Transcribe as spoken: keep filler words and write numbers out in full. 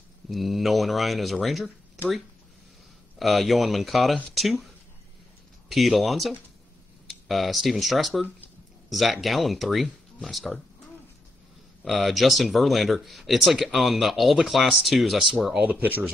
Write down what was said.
Nolan Ryan is a Ranger, three. Uh, Yoan Moncada, two. Pete Alonso. Uh, Stephen Strasburg. Zac Gallen, three. Nice card. Uh, Justin Verlander. It's like on the all the class twos, I swear all the pitchers